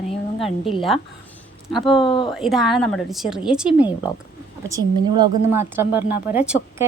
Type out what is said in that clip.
ഒന്നും കണ്ടില്ല. അപ്പോൾ ഇതാണ് നമ്മുടെ ഒരു ചെറിയ ചിമ്മിനി വ്ളോഗ്. അപ്പോൾ ചിമ്മിനി വ്ളോഗ് എന്ന് മാത്രം പറഞ്ഞാൽ പോരാ, ചൊക്ക.